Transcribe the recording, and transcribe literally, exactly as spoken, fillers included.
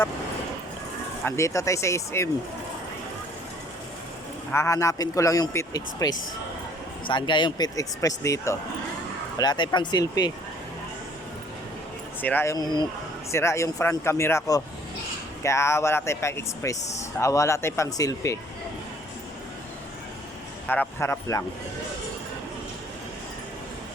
Andito tayo sa S M. Hahanapin ko lang yung Pit Express. Saan kaya yung Pit Express dito? Wala tayong pang selfie. Sira yung sira yung front camera ko. Kaya wala tayong pang express. Ah, wala tayong pang selfie. Harap-harap lang.